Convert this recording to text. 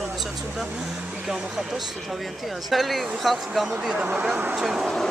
როდესაც უნდა იქ გამოხატოს თავიანთი აზრი. მთელი ხალხი გამოდიოდა, მაგრამ ჩვენ.